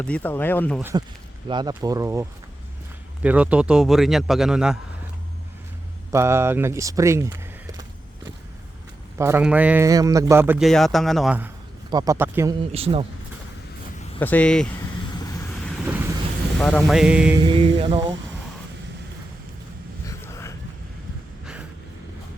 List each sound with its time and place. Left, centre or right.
0.0 s speech: centre
0.8 s speech: centre
3.2 s speech: centre
6.1 s speech: centre
9.1 s a man's voice: centre
12.7 s speech: right
14.2 s speech: centre
15.2 s vehicle: centre
16.6 s speech: centre
17.4 s speech: right
20.1 s vehicle: centre